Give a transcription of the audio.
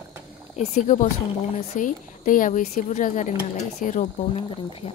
एसे गोबाव संबावनोसै, दैयाबो एसे बुरजा जादों नालाय एसे रबबावनांगोन ओंख्रिया।